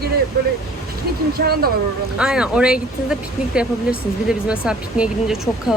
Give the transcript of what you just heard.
Böyle piknik imkanı da var oranın. Aynen, oraya gittiğinizde piknik de yapabilirsiniz. Bir de biz mesela pikniğe gidince çok